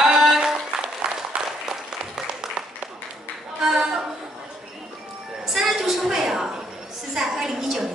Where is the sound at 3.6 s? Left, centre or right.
Centre.